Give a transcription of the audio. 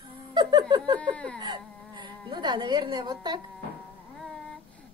Ну да, наверное, вот так.